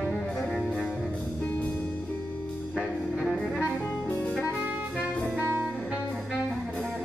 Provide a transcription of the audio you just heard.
(no speech)